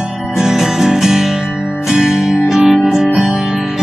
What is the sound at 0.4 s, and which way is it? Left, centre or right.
Music, centre.